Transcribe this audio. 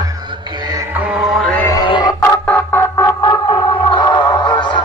के कोरे।